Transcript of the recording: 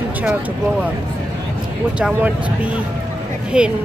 Channel to blow up, which I want to be hitting.